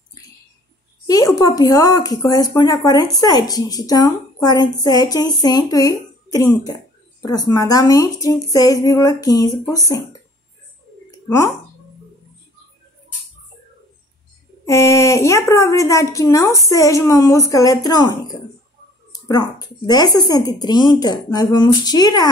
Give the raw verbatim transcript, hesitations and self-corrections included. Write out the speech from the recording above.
E o pop rock corresponde a quarenta e sete, gente. Então, quarenta e sete em cento e trinta, aproximadamente trinta e seis vírgula quinze por cento. Tá bom? É, e a probabilidade que não seja uma música eletrônica? Pronto, dessas cento e trinta, nós vamos tirar